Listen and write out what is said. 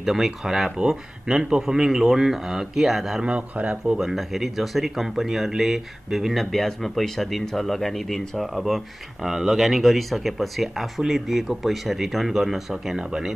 एकदमै खराब हो। Non performing loan के आधारमा खराब हो भन्दाखेरि जसरी कम्पनीहरूले विभिन्न ब्याजमा पैसा दिन्छ, लगानी दिन्छ, अब लगानी गरिसकेपछि आफूले दिएको पैसा रिटर्न गर्न सकेन भने।